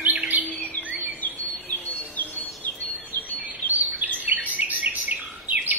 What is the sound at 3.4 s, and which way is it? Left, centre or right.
Bird vocalization, right.